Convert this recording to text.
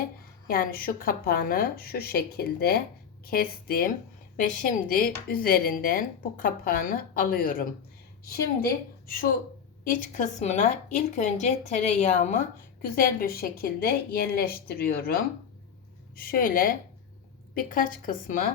Yani şu kapağını şu şekilde kestim ve şimdi üzerinden bu kapağını alıyorum. Şimdi şu iç kısmına ilk önce tereyağımı güzel bir şekilde yerleştiriyorum. Şöyle birkaç kısma.